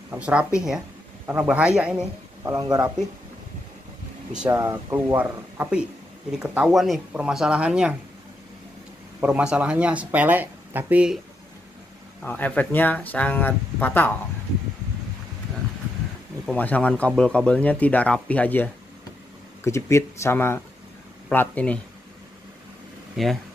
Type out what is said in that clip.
Harus rapih ya, karena bahaya ini kalau nggak rapih bisa keluar api. Jadi ketahuan nih permasalahannya. Permasalahannya sepele tapi efeknya sangat fatal. Nah, ini pemasangan kabel-kabelnya tidak rapih aja, kejepit sama plat ini ya.